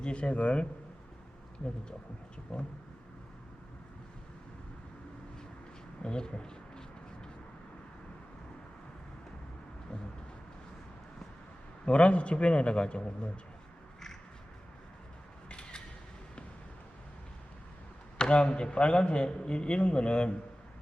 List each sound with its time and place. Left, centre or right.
0.0 s a man's voice: left
2.5 s a man's voice: left
6.0 s a sound: left
11.9 s a man's voice: left
15.4 s a sound: left
18.2 s a man's voice: left